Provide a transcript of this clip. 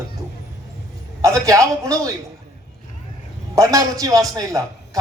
ಅದಕ್ಕೆ ಯಾವ ಗುಣವೂ ಇಲ್ಲ, ಬಣ್ಣ, ರುಚಿ, ವಾಸನೆ ಇಲ್ಲ.